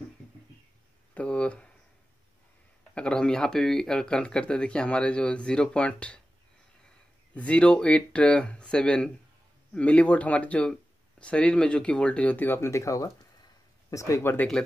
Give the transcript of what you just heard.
तो अगर हम यहाँ पे भी अगर कनेक्ट करते हैं, देखिए हमारे जो 0.087 मिली वोल्ट हमारे जो शरीर में जो कि वोल्टेज होती है वो आपने देखा होगा। इसको एक बार देख लेते।